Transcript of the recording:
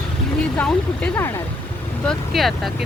ही जाऊन कुठे जाणार आहे? बघ की आता.